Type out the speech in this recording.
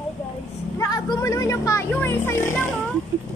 Hi guys. Naago mo naman yung payo eh. Sa'yo lang oh.